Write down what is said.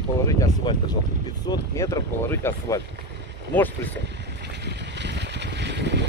Положить асфальт, пожалуйста. 500 метров положить асфальт. Можешь представить?